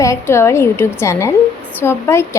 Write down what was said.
Back to our YouTube channel. সবাই।